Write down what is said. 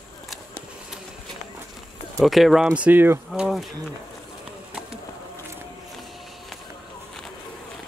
Okay, Ram, see you. Oh, sure.